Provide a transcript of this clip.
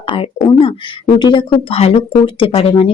আর ও না রুটিটা খুব ভালো করতে পারে, মানে।